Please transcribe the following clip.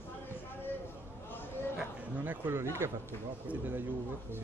Non è quello lì che ha fatto gol, quelli della Juve.